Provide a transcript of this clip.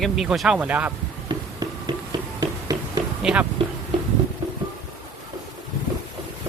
ก็มีคนเช่าหมดแล้วครับ นี่ครับ